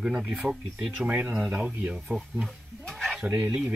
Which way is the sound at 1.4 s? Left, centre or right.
Centre.